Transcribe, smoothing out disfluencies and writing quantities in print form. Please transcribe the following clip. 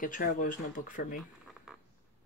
A traveler's notebook for me.